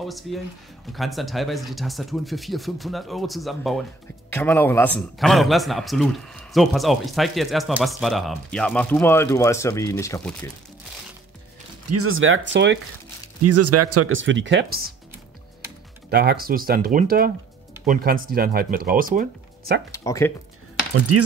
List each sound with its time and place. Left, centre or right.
0.0 s a man's voice: centre
11.9 s speech: right
16.1 s speech: right
19.9 s speech: centre
21.1 s speech: right